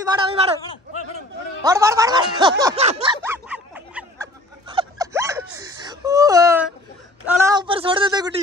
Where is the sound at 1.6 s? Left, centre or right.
Centre.